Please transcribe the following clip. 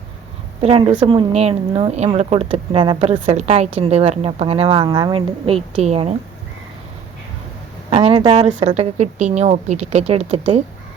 ഇപ്പോൾ 2 ദിവസം മുന്നേ ആയിരുന്നു നമ്മൾ കൊടുത്തിട്ടുണ്ടായിരുന്നത്. അപ്പോൾ റിസൾട്ട് ആയിട്ടുണ്ട് പറഞ്ഞു. അപ്പോൾ അങ്ങനെ വാങ്ങാൻ വേണ്ടി വെയിറ്റ് ചെയ്യാണ്. അങ്ങനെ ഇതാ റിസൾട്ടൊക്കെ കിട്ടി. ഇനി OP ticket എടുത്തിട്ട്.